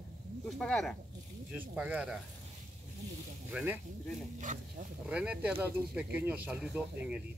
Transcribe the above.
Yuspagara. Yuspagara. René. René te ha dado un pequeño saludo en el